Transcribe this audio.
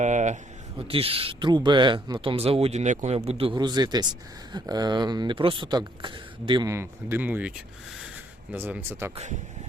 Оті ж труби на тому заводі, на якому я буду грузитись, не просто так димують, назвемо це так.